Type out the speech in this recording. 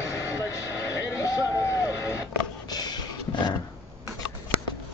Man.